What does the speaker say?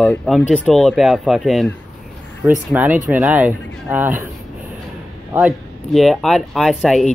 I'm just all about fucking risk management, eh? I say eat.